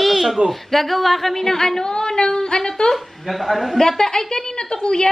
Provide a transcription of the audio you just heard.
Sago. Gagawa kami ng ano to? Gata ano? Gata. Ay, kanino to, kuya?